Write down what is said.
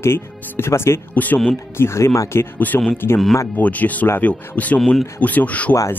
Ok, se paske ou se yon moun ki remake, ou se yon moun ki gen mak Bondye sou lavi w. Ou se yon moun, ou se yon chwazi.